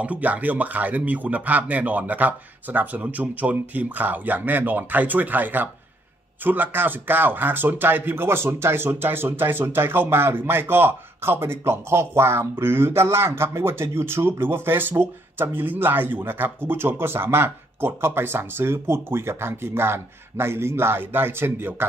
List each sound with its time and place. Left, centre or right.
0.0 s speech: right